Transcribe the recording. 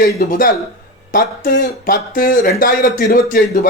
5 முதல் 10/10/2025.